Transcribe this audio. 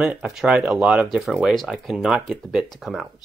I've tried a lot of different ways. I cannot get the bit to come out.